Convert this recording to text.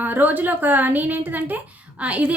రోజులో ఒక నేనేంటిదంటే ఇదే.